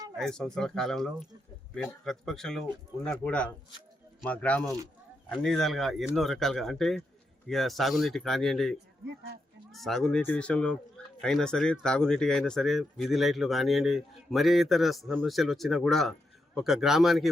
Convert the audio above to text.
5 సంవత్సరాల కాలంలో మేము ప్రతిపక్షంలో ఉన్నా కూడా మా గ్రామం అన్ని విధాలుగా ఎన్నో రకాలుగా, అంటే ఇక సాగునీటి కానివ్వండి, సాగునీటి విషయంలో అయినా సరే, తాగునీటి అయినా సరే, వీధి లైట్లు కానివ్వండి, మరి ఇతర సమస్యలు వచ్చినా కూడా ఒక గ్రామానికి.